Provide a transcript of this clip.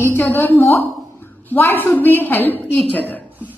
Each other more. Why should we help each other?